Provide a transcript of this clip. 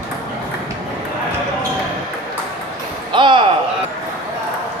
啊！